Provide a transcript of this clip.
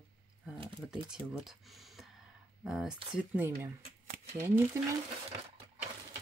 Вот эти вот с цветными фианитами.